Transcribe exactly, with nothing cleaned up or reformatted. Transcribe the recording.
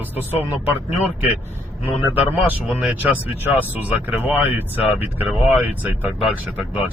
Стосовно партнерки, ну, не дарма ж вони час від часу закриваються, відкриваються і так далі. І так далі.